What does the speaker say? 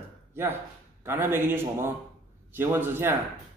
耶，刚才没跟你说吗？结婚之前。